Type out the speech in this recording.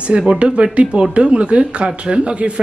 போட்டு வெட்டி போட்டு உங்களுக்கு காட்டுறேன். ஓகே.